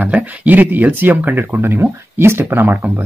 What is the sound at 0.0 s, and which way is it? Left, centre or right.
Speech, centre.